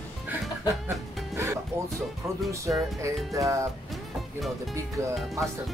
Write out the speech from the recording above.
But also producer and you know, the big master.